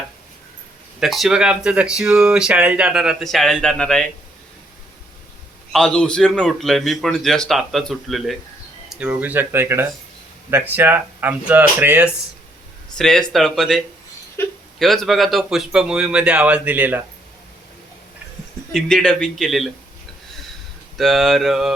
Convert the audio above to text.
दक्षू बघा, आमचं दक्षू शाळेला जाणार, आता शाळेला जाणार आहे. आज उशीरनं उठलोय मी पण, जस्ट आताच उठलेले. हे बघू शकता इकडं दक्षा, आमचा श्रेयस, श्रेयस तळपदे. हेच बघा, तो पुष्पा मूवी मध्ये आवाज दिलेला, हिंदी डबिंग केलेलं. तर.